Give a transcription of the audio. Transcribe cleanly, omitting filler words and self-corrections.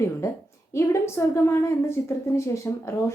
ഉണ്ട്. ഇവിടം സ്വർഗമാണ് എന്ന ചിത്രത്തിന് ശേഷം.